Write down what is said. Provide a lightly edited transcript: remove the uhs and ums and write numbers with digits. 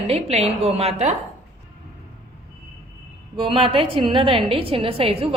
అండి, ప్లెయిన్ గోమాత. గోమాత చిన్నదండి, చిన్న సైజు.